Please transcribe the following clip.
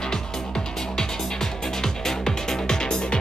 (no speech)